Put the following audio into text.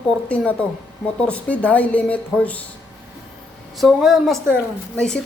14 na to. Motor speed high limit horse. So ngayon, master, naisit.